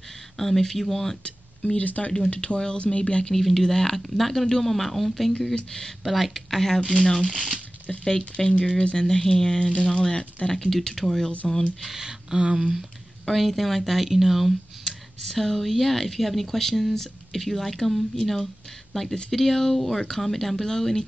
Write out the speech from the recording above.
If you want me to start doing tutorials, maybe I can even do that. I'm not going to do them on my own fingers, but like I have, you know, the fake fingers and the hand and all that that I can do tutorials on, or anything like that, you know. So yeah, if you have any questions, if you like them, you know, like this video or comment down below anything.